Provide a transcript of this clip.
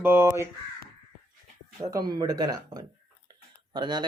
Boy. അതൊക്കെ മിടുക്കനാ അവൻ. പറഞ്ഞാലേ.